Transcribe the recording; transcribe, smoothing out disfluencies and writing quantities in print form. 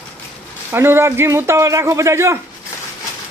અનુરાગજી, ઉતાવળ રાખો બધા જો.